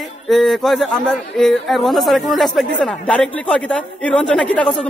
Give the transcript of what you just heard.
কয় যে আমরা রঞ্জন স্যারের কোনো রেসপেক্ট দিছে না, ডাইরেক্টলি কয় কিতা, এই রঞ্জনে কিতা করছো?